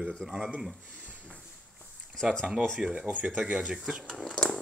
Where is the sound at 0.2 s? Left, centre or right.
Centre.